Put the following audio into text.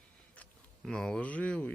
Наложив.